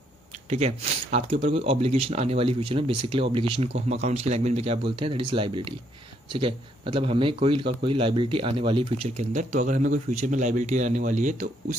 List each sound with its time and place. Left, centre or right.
0.5 s speech: right